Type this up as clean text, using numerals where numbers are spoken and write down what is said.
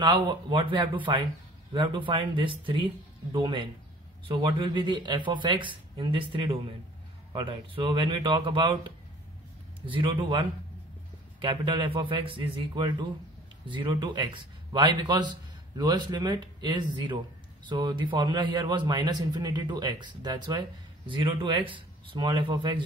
Now what we have to find? We have to find this three domain. So what will be the f of x in this three domain? Alright, so when we talk about 0 to 1, capital F of x is equal to 0 to x. Why? Because lowest limit is 0. So the formula here was minus infinity to x. That's why 0 to x, small f of x.